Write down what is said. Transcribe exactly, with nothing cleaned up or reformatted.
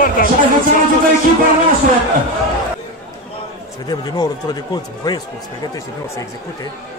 Și hai să salut echipa noastră! Să vedem din nou lovitura de colț, Buhăescu se pregătește din nou să execute.